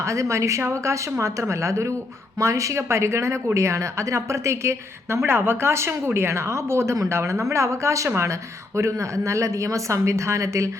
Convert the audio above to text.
അത് മനുഷ്യാവകാശം മാത്രമല്ല, അതൊരു മാനുഷിക പരിഗണന കൂടിയാണ്. അതിനപ്പുറത്തേക്ക് നമ്മുടെ അവകാശം കൂടിയാണ്. ആ ബോധമുണ്ടാവണം. നമ്മുടെ അവകാശമാണ് ഒരു നല്ല നിയമ സംവിധാനത്തിൽ.